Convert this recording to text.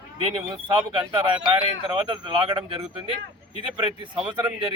దీన్ని ముస్తాబుకు అంతా తయారైన తర్వాత లాగడం జరుగుతుంది. ఇది ప్రతి సంవత్సరం.